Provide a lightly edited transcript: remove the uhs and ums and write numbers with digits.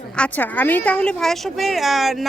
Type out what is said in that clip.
আচ্ছা, আমি তাহলে ভাইয়া শপের।